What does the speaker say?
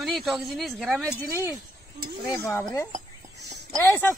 টক জিনিস, গ্রামের জিনিস, রে বাপরে, এই সব।